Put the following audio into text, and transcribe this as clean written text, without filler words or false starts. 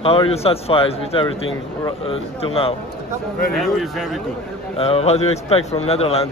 How are you satisfied with everything till now? Very, very good. What do you expect from Netherlands?